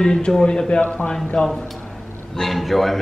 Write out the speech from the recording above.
You enjoy about playing golf? The enjoyment.